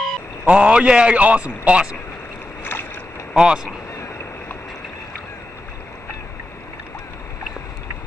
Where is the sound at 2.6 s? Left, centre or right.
Left.